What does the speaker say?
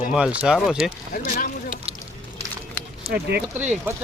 માલ સારો છે.